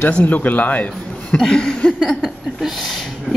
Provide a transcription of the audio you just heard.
Doesn't look alive.